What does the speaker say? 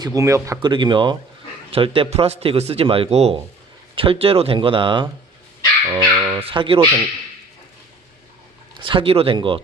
기구며 밥그릇이며 절대 플라스틱을 쓰지 말고 철제로 된 거나 사기로 된 거.